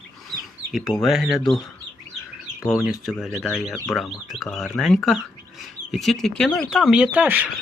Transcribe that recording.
І по вигляду повністю виглядає як брама. Така гарненька. І ці такі, ну і там є теж.